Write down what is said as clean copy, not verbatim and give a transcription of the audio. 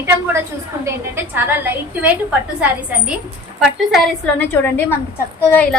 Item కూడా చూసుకుంటే ఏంటంటే చాలా లైట్ వెయిట్ పట్టు శారీస్ అండి. పట్టు శారీస్ లోనే చూడండి, మనకి చక్కగా ఇలా.